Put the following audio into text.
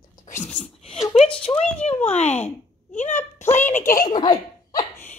Christmas. Which toy do you want? You're not playing a game right.